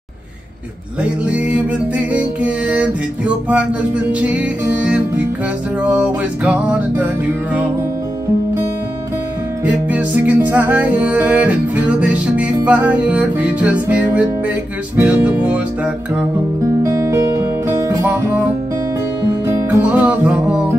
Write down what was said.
If lately you've been thinking that your partner's been cheating because they're always gone and done you wrong. If you're sick and tired and feel they should be fired, reach us here at BakersfieldDivorce.com. Come on, come along.